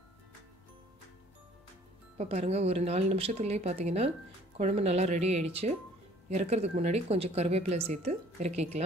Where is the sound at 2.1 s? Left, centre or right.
Right.